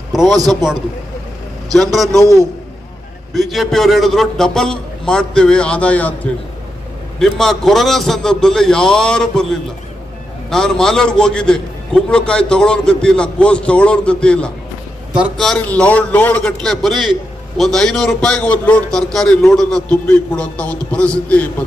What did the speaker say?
ಪ್ರವಾಸ ಮಾಡುದು. ಜನರ ನೋವು. ಬಿಜೆಪಿ ಅವರು ಹೇಳಿದ್ರು ಡಬಲ್ ಮಾಡ್ತೇವೆ ಆದಾಯ ಅಂತ ಹೇಳಿ. ನಿಮ್ಮ ಕೊರೋನಾ ಸಂದರ್ಭದಲ್ಲಿ ಯಾರು ಬರಲಿಲ್ಲ. ನಾನು ಮಾಲೂರ್ಗೆ ಹೋಗಿದ್ದೆ, ಕುಂಬಳಕಾಯಿ ತಗೊಳ್ಳೋನ್ ಗತಿ ಇಲ್ಲ, ಕೋಸ್ ತಗೊಳ್ಳೋನ್ ಗತಿ ಇಲ್ಲ, ತರಕಾರಿ ಲೋಡ್ ಗಟ್ಟಲೆ ಬರೀ ಒಂದು 500 ರೂಪಾಯಿಗೆ ಒಂದು ಲೋಡ್ ತರಕಾರಿ ಲೋಡನ್ನು ತುಂಬಿ ಕೊಡುವಂತ ಒಂದು ಪರಿಸ್ಥಿತಿ ಬಂತು.